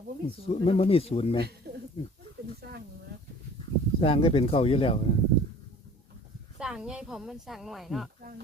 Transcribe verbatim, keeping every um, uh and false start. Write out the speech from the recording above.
ศูนย์มันบ่มีศูนย์ไหม มันเป็นสร้างนะ สร้างก็เป็นเก้าอยู่แล้วนะ สร้างใหญ่พอมันสร้างหน่อยเนาะ สร้าง